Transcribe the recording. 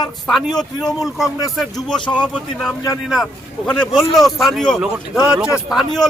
স্থানীয় তৃণমূল কংগ্রেসের যুব সভাপতি, নাম জানি না, ওখানে বললো স্থানীয়।